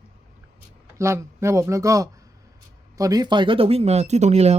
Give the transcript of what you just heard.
Run นะครับผมแล้วก็ ตอนนี้ไฟก็จะวิ่งมาที่ตรงนี้แล้ว